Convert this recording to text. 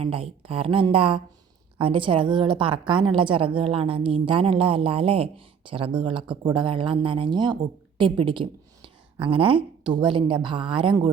കാരണം എന്താ? അവന്റെ ചിറകുകൾ പറക്കാനുള്ള ചിറകുകളാണ്, നീന്താനുള്ളതല്ല അല്ലേ? ചിറകുകളൊക്കെ കൂടെ വെള്ളം നനഞ്ഞ് ഒട്ടിപ്പിടിക്കും. അങ്ങനെ തൂവലിന്റെ ഭാരം കൂടെ.